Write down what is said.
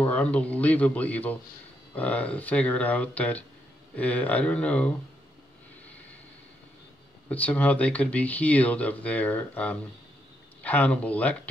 Are unbelievably evil, figured out that, I don't know, but somehow they could be healed of their Hannibal Lecter.